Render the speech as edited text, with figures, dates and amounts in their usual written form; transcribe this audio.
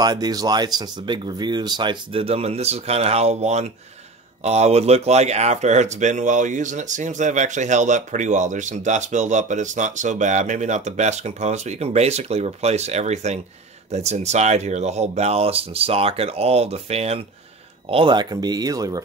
These lights since the big review sites did them, and this is kind of how one would look like after it's been well used, and it seems they've actually held up pretty well. There's some dust buildup, but it's not so bad. Maybe not the best components, but you can basically replace everything that's inside here. The whole ballast and socket, all the fan, all that can be easily replaced.